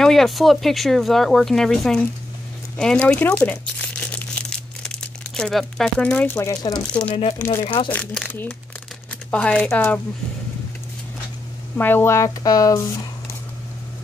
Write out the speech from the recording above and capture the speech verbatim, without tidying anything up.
Now we got a full up picture of the artwork and everything, and now we can open it. Sorry about background noise. Like I said, I'm still in another house, as you can see by um, my lack of